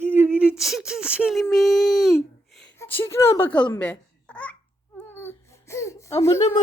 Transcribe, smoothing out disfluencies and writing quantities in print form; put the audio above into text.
Geliyor geliyor. Çirkin Selim'i. Çirkin ol bakalım be. Aman aman.